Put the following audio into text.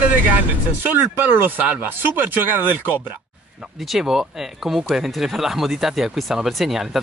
Dei Gunners, solo il palo lo salva, super giocata del Cobra. No, dicevo, comunque mentre parlavamo di tattica, qui stanno per segnare.